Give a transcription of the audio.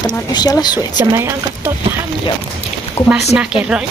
Tämä on Ysjällä suitsi. Ja mä jään kattoo tähän. Joo. Mä kerroin.